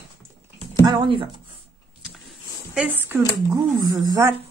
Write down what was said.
Alors, on y va. Est-ce que le gouv va